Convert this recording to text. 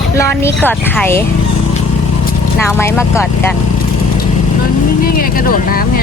ร้อนนี้กอดไทย หนาวไหมมากอดกัน นี่ไงกระโดดน้ำไง